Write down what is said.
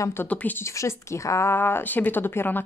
to dopieścić wszystkich, a siebie to dopiero na